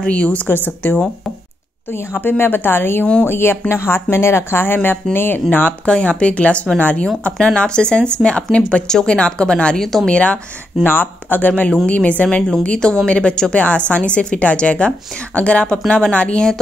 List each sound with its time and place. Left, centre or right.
0.0 s a woman's voice: left
0.5 s speech: left
2.2 s speech: left
5.9 s a woman's voice: left
10.8 s a woman's voice: left
12.6 s a woman's voice: centre